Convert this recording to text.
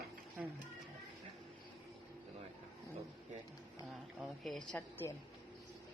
อืม หน่อยครับโอเค โอเค ชัดเจน